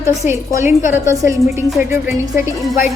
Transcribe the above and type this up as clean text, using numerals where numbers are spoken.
असेल, कॉलिंग करत असेल, मीटिंगसाठी, ट्रेनिंगसाठी इन्व्हाइट.